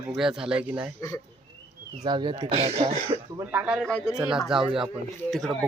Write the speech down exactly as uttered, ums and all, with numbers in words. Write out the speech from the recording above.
बघूया झालाय की नाही. जाऊया तिकडे आता. चला जाऊया आपण तिकडं.